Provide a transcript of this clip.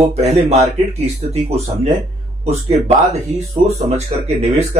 वो पहले मार्केट की स्थिति को समझें, उसके बाद ही सोच समझ करके निवेश करें।